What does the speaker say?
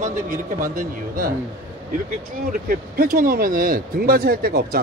만들고 이렇게 만든 이유가 이렇게 쭉 이렇게 펼쳐놓으면은 등받이 할 데가 없잖아.